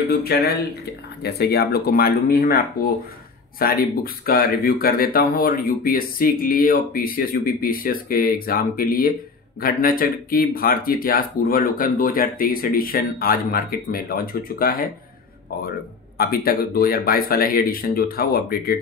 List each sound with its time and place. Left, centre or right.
0.1 s speech: left
16.2 s speech: left